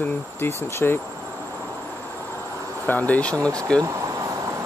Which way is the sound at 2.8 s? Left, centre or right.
Left.